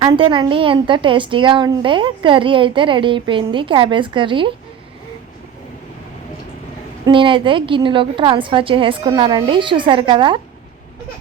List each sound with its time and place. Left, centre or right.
0.0 s a woman's voice: centre
7.0 s a woman's voice: right